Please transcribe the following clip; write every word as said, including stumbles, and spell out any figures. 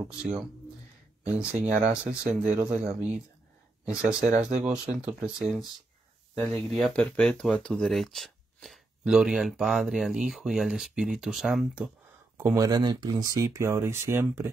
Me enseñarás el sendero de la vida, me saciarás de gozo en tu presencia, de alegría perpetua a tu derecha. Gloria al Padre, al Hijo y al Espíritu Santo, como era en el principio, ahora y siempre,